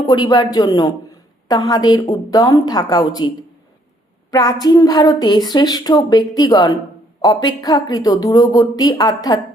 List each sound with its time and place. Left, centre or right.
0.0 s a woman's voice: centre